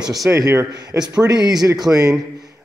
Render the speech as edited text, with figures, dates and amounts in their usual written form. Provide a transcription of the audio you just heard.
To say here, it's pretty easy to clean.